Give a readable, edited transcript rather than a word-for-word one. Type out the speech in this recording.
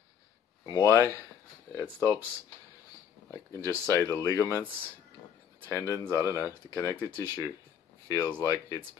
And why it stops, I can just say the ligaments, the tendons, I don't know, the connective tissue feels like it's